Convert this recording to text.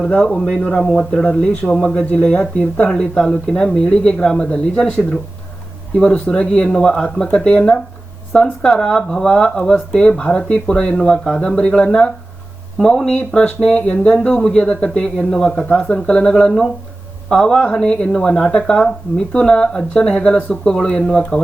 1932ರಲ್ಲಿ ಶಿವಮೊಗ್ಗ ಜಿಲ್ಲೆಯ ತೀರ್ಥಹಳ್ಳಿ ತಾಲೂಕಿನ ಮೇಳಿಗೆ ಗ್ರಾಮದಲ್ಲಿ ಜನಿಸಿದರು. ಇವರು ಸುರಗಿ ಎನ್ನುವ ಆತ್ಮಕಥೆಯನ್ನು, ಸಂಸ್ಕಾರ, ಭವ, ಅವಸ್ಥೆ, ಭಾರತೀಪುರ ಎನ್ನುವ ಕಾದಂಬರಿಗಳನ್ನು, ಮೌನಿ, ಪ್ರಶ್ನೆ, ಎಂದೆಂದೂ ಮುಗಿಯದ ಕತೆ ಎನ್ನುವ ಕಥಾ ಸಂಕಲನಗಳನ್ನು, ಆವಾಹನೆ ಎನ್ನುವ ನಾಟಕ, ಮಿಥುನ, ಅಜ್ಜನ ಹೆಗಲ ಸುಕ್ಕುಗಳು ಎನ್ನುವ ಕವನ.